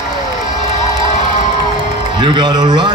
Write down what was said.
You gotta ride.